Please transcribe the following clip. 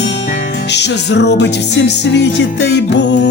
Що зробить в сім світі, те й.